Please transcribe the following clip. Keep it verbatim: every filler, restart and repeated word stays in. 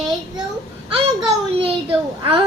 I'm gonna go needle.